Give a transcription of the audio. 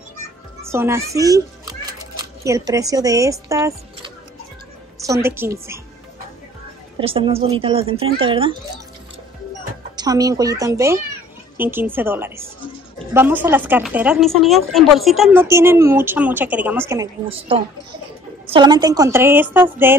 Son así. Y el precio de estas son de 15. Pero están más bonitas las de enfrente, ¿verdad? Tommy en cuellito en V en 15 dólares. Vamos a las carteras, mis amigas. En bolsitas no tienen mucha, mucha que digamos que me gustó. Solamente encontré estas de